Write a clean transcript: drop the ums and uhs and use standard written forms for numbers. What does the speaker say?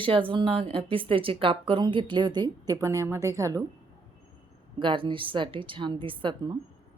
अजून पिस्त्याचे काप करून घेतले होते, ते पण यामध्ये घालू गार्निशसाठी, छान दिसतात मग.